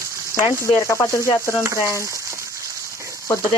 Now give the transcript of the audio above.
Friends, బీరకాయ పచ్చడి చేస్తున్నాను ఫ్రెండ్స్. పొద్దుటే.